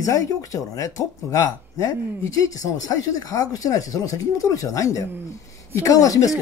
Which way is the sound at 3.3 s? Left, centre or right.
Left.